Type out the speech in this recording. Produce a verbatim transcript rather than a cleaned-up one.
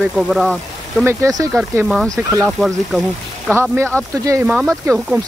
कुबरा, तो मैं कैसे करके माँ से खिलाफ वर्जी कहूँ? कहा मैं अब तुझे इमामत के हुक्म।